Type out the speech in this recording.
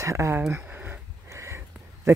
The